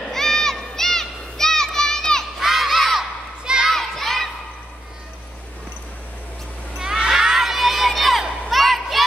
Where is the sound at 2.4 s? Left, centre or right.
Centre.